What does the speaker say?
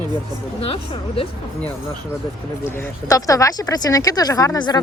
Вірка буде. Наша одеська? Ні, наша одеська не буде. Наша Тобто ваші працівники дуже гарно.